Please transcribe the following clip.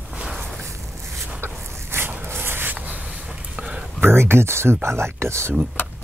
Very good soup. I like the soup.